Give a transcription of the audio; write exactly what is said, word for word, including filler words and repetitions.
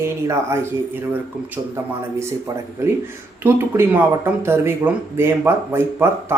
தேனிலா ஆகிய இருவருக்கும் சொந்தமான விசைப்படகுகளில் தூத்துக்குடி மாவட்டம் தருவைகுளம், வேம்பார், வைப்பார்.